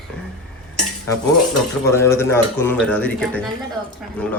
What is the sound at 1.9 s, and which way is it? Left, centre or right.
A woman's voice, centre.